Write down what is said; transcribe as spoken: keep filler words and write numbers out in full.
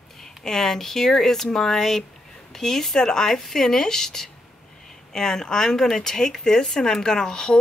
And here is my piece that I finished. And I'm gonna take this and I'm gonna hold